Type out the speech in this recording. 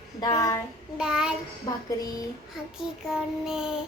डाळ. डाळ. भाकरी. हकी करणे.